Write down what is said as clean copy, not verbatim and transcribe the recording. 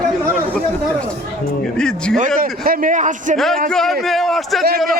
গল্প করতে করতে আসছে। মেয়ে হাসছে, মেয়ে আসছে।